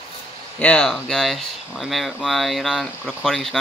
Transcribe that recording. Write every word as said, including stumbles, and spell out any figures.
Yeah, guys, my, my recording is gonna.